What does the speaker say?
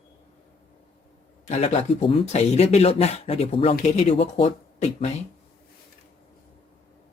หลักๆคือผมใส่เลือดไม่ลดนะ แล้วเดี๋ยวผมลอง test ให้ดูว่าโค้ดติดไหม